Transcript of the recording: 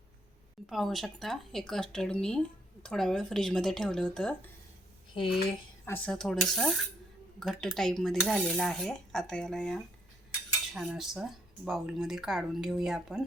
पाहू शकता, हे कस्टर्ड मी थोडा वेळ फ्रीजमध्ये ठेवलं होतं. हे असं थोडंसं घट्ट टाईपमध्ये झालेलं आहे. आता याला या छान असं बाऊलमध्ये काढून घेऊया आपण.